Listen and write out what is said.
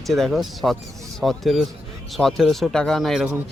দেখো 1700 টাকা না এরকম।